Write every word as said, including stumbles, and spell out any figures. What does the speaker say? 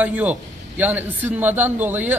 Yok. Yani ısınmadan dolayı.